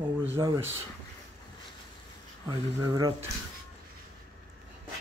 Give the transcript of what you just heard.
Ovu zavesu. Ajde da je vratim.